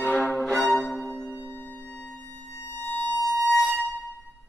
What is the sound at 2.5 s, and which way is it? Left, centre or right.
Music, left.